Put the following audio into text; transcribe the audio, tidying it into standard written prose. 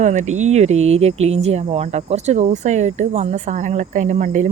വന്നിട്ട് ഈ ഒരു ഏരിയ ക്ലീൻ ചെയ്യാൻ പോകണ്ട. കുറച്ച് ദിവസമായിട്ട് വന്ന സാധനങ്ങളൊക്കെ അതിന്റെ മണ്ടയിൽ.